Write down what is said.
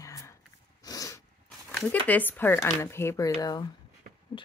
Look at this part on the paper though. It's